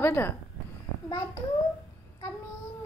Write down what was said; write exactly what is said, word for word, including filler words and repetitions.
না। বাটু।